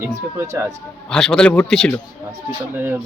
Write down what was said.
Expect হয়েছে আজকে। হাসপাতালে ভর্তি ছিল? হসপিটালে।